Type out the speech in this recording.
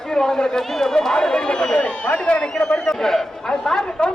வழங்குற கட்சியில மாடு மாட்டுக்காரன் கீழே பரிசு. அது சார்.